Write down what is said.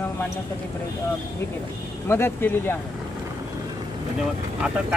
मांडण्यासाठी हे केलं, मदत केलेली आहे. धन्यवाद. आता काय?